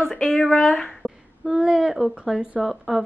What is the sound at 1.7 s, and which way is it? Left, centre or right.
Speech, centre.